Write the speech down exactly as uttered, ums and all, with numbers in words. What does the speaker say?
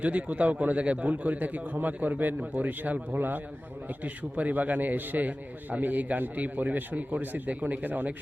যদি কোথাও কোনো জায়গায় ভুল করে থাকি ক্ষমা করবেন। বরিশাল ভোলা একটি সুপারি বাগানে এসে আমি এই গানটি পরিবেশন করেছি। দেখুন, এখানে অনেক।